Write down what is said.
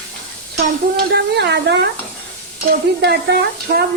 সম্পূর্ণটা আমি আদা, কপির ডাঁটা সব।